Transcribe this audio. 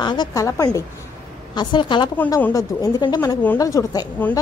బాగా కలపండి, అసలు కలపకుండా ఉండొద్దు, ఎందుకంటే మనకు ఉండలు చుడతాయి.